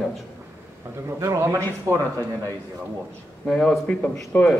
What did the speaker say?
Pa dobro, Dobro, vama nije sporna ta njena izjava uopće. Ne, ja vas pitam što je.